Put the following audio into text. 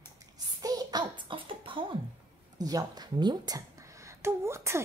Stay out of the pond, yelled Milton. The water